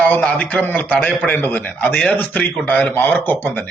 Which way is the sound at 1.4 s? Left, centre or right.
Left.